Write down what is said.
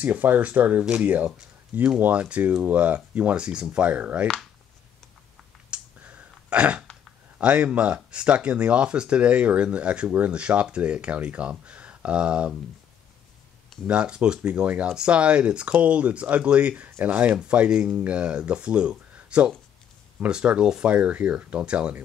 See a fire starter video, you want to see some fire, right? I am stuck in the office today, or actually we're in the shop today at CountyComm. Not supposed to be going outside. It's cold, it's ugly, and I am fighting the flu. So I'm going to start a little fire here. Don't tell anyone.